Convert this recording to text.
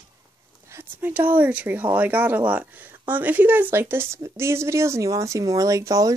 That's my Dollar Tree haul. I got a lot. If you guys like these videos and you want to see more like Dollar